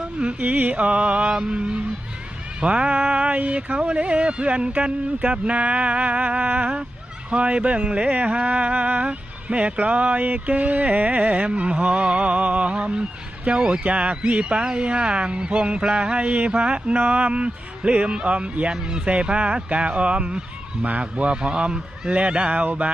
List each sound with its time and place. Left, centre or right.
0.3 s speech: right
16.5 s speech: right